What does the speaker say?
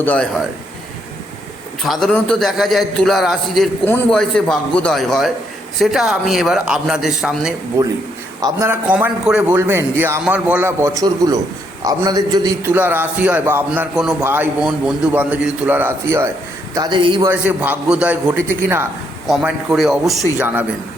ভাগ্যোদয় হয়। সাধারণত দেখা যায় তুলা রাশিদের কোন বয়সে ভাগ্যোদয় হয় সেটা আমি এবার আপনাদের সামনে বলি। আপনারা কমেন্ট করে বলবেন যে আমার বলা বছরগুলো আপনাদের যদি তুলা রাশি হয় বা আপনার কোনো ভাই বোন বন্ধু বান্ধব যদি তুলা রাশি হয়, তাদের এই বয়সে ভাগ্যোদয় ঘটেছে কি না কমেন্ট করে অবশ্যই জানাবেন।